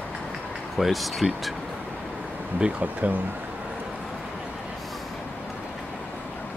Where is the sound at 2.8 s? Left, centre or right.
Right.